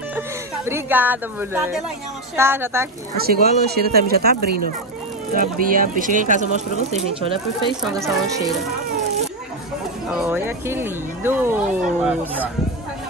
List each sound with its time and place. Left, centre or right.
0.7 s speech: centre
3.3 s speech: right; by 8.5 s centre
10.2 s speech: centre